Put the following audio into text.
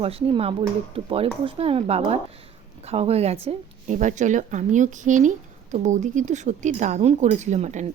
বসেনি, মা বললো একটু পরে বসবে, আমার বাবার খাওয়া হয়ে গেছে। এবার চলো আমিও খেয়ে নিই। তো বৌদি কিন্তু সত্যি দারুণ করেছিল মাটন।